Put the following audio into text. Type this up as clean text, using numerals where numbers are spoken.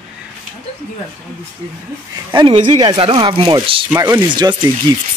Anyways, you guys, I don't have much. My own is just a gift.